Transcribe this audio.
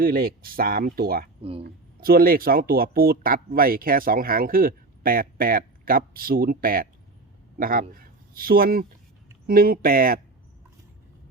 คือเลข 3 ตัว ส่วนเลข 2 ตัวปูตัดไว้แค่ 2 หางคือ 88 กับ 08 นะครับ ส่วน 18